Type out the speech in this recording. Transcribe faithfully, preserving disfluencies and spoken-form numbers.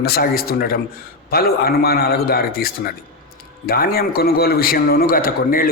కొనసాగిస్తుండటం పలు అనుమానాలకు దారితీస్తున్నది. ధాన్యం కొనుగోలు విషయంలోనూ గత కొన్నేళ్లు.